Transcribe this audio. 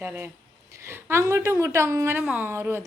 അല്ലേ? അങ്ങോട്ടും ഇങ്ങോട്ടും അങ്ങനെ മാറും അത്.